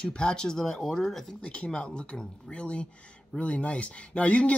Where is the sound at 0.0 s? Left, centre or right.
Centre.